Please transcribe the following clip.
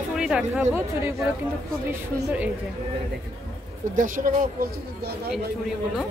চুড়ি দেখাবো, চুড়িগুলো কিন্তু খুবই সুন্দর। এই যে 150 টাকা বলছি। এই চুড়িগুলো।